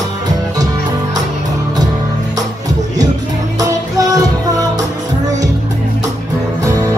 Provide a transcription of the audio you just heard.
Well, you can make the mountains ring.